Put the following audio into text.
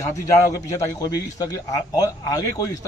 हाथी जा रहा होगा पीछे, ताकि कोई भी इस तरह की और आगे कोई इस तरह।